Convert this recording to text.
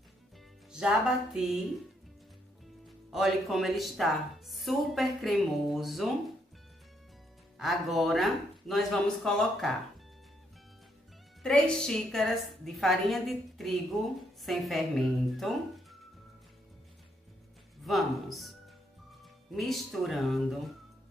Já bati. Olha como ele está super cremoso. Agora, nós vamos colocar 3 xícaras de farinha de trigo sem fermento. Vamos misturando.